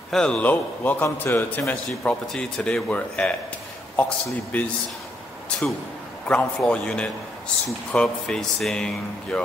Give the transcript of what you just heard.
Hello, welcome to Team SG Property. Today we're at Oxley Biz 2, ground floor unit, superb facing, your